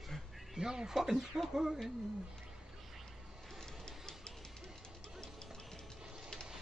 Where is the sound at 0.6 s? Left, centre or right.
Centre.